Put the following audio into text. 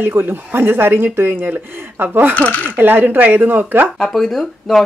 കൊല്ലും പഞ്ചസാര ഇട്ട് കഴിഞ്ഞാൽ. അപ്പോൾ എല്ലാവരും ട്രൈ ചെയ്ത് നോക്കുക. അപ്പോൾ ഇത് ദോശ.